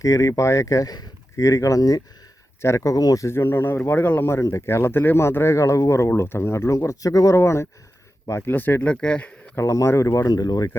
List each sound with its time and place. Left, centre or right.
0.0 s speech: left
2.6 s speech: left
3.2 s speech: left
7.3 s speech: left; by 9.3 s centre
9.6 s speech: left